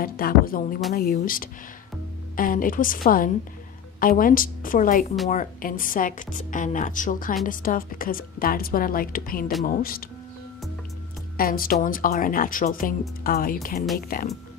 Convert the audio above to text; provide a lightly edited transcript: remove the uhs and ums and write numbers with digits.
That was the only one I used, and it was fun. I went for like more insects and natural kind of stuff because that is what I like to paint the most. And stones are a natural thing, you can make them.